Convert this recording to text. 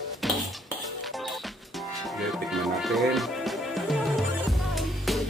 Okay, tikman natin.